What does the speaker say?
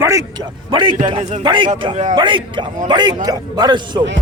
বাড়িকা বাড়িকা বাড়িকা বাড়িকা বাড়িকা 1200।